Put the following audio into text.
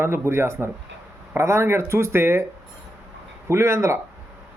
గురి చేస్తున్నారు. ప్రధానంగా ఇక్కడ చూస్తే పులివెందుల.